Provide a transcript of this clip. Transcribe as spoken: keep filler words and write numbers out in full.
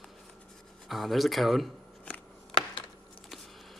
Uh, there's a code.